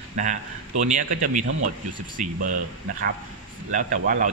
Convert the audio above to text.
นะฮะตัวนี้ก็จะมีทั้งหมดอยู่ 14 เบอร์นะครับ แล้วแต่ว่าเรา